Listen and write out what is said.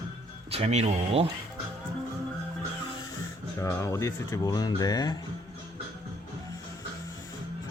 재미로. 자, 어디 있을지 모르는데.